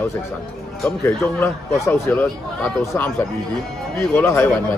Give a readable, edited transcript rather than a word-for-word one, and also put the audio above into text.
有食神。咁其中咧個收視率達到32點，呢個咧係雲雲。